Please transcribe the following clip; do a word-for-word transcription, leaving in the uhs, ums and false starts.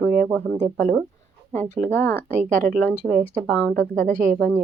Video కోసం తిప్పలు. యాక్చువల్గా ఈ గరిటలోంచి వేస్తే బాగుంటుంది కదా షేప్ అని.